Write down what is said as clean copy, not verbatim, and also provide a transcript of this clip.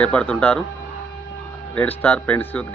చేపడుతుంటారు. Red star friends youth.